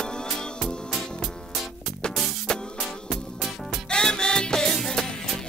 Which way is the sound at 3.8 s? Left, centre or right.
Centre.